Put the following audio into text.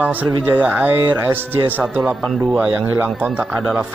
Sriwijaya Air SJ182 yang hilang kontak adalah.